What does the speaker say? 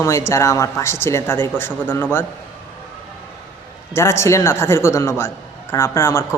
সময়ে যারা আমার পাশে ছিলেন তাদেরকে অসংখ্য ধন্যবাদ, যারা ছিলেন না তাদেরকেও ধন্যবাদ, কারণ আপনারা আমার।